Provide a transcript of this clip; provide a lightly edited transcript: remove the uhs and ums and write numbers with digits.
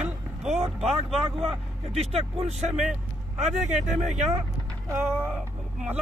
बहुत भाग भाग हुआ कि डिस्ट्रिक्ट पुंछ से मैं आधे घंटे में यहाँ।